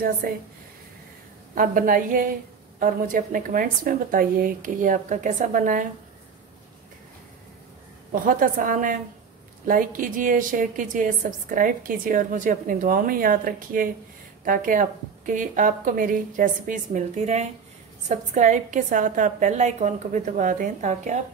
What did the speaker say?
से। आप बनाइए और मुझे अपने कमेंट्स में बताइए कि ये आपका कैसा बना है। बहुत आसान है। लाइक कीजिए, शेयर कीजिए, सब्सक्राइब कीजिए और मुझे अपनी दुआओं में याद रखिए ताकि आपको मेरी रेसिपीज़ मिलती रहें। सब्सक्राइब के साथ आप बेल आइकॉन को भी दबा दें ताकि आप।